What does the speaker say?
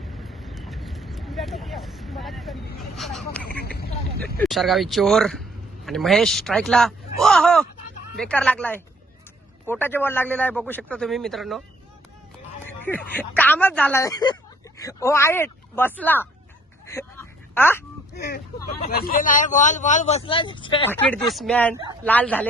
तुषार गावी चोर आणि महेश स्ट्राईकला. ओ हो, बेकार लागलाय, पोटाचे बॉल लागलेला आहे. बघू शकता तुम्ही मित्रांनो, कामच झालाय. ओ आहे बसला आ. बसलेला आहे बॉल, बॉल बसला. फकीर दिस मॅन लाल झाले.